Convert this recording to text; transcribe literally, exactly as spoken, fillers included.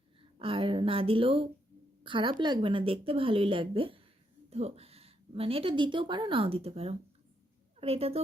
আর না দিলেও খারাপ লাগবে না, দেখতে ভালোই লাগবে। তো মানে এটা দিতেও পারো, নাও দিতে পারো। আর এটা তো।